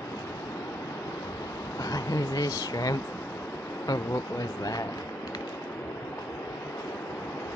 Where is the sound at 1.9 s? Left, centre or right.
Left.